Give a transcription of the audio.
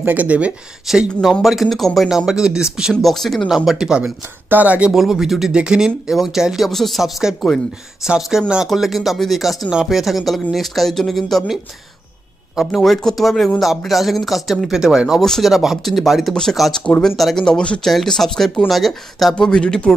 আপনাকে দেবে। সেই নম্বর কিন্তু কোম্পানির নাম্বার কিন্তু ডিসক্রিপশন বক্সে কিন্তু নাম্বারটি পাবেন। তার আগে বলবো ভিডিওটি দেখে নিন এবং চ্যানেলটি অবশ্যই সাবস্ক্রাইব করে নিন। সাবস্ক্রাইব না করলে কিন্তু আপনি যদি এই কাজটি না পেয়ে থাকেন তাহলে নেক্সট কাজের জন্য কিন্তু আপনি ওয়েট করতে পারবেন এবং আপডেট আসলে কিন্তু কাজটি আপনি পেতে পারেন। অবশ্যই যারা ভাবছেন যে বাড়িতে বসে কাজ করবেন তারা কিন্তু অবশ্যই চ্যানেলটি সাবস্ক্রাইব করুন আগে, তারপর ভিডিওটি পুরো।